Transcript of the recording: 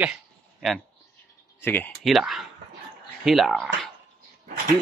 Okay. Yan. Sige, hila. Hila.